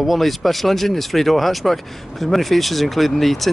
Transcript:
1 litre petrol engine. This three-door hatchback with many features including the